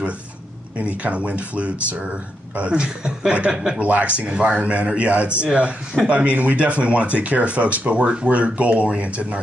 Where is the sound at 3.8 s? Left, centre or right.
Right.